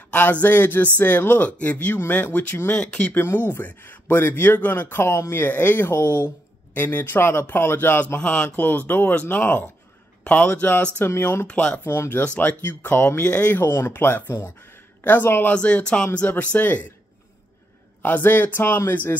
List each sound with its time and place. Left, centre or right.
0.1 s speech: left
2.7 s speech: centre
3.2 s speech: left
8.2 s speech: centre; by 11.4 s left
11.4 s speech: centre
11.8 s speech: left
12.2 s speech: centre
13.6 s speech: left
15.5 s speech: centre
18.0 s speech: left